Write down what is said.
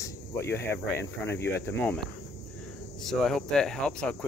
What you have right in front of you at the moment. So I hope that helps. I'll